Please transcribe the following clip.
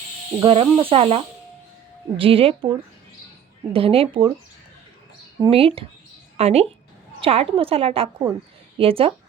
गरम मसाला, जिरेपूड, धनेपूड, मीठ आणि चाट मसाला टाकून याचं.